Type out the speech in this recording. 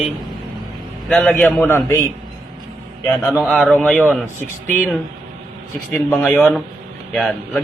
Lalagyan mo ng date. Yan, anong araw ngayon? 16. 16 ba ngayon? Yan.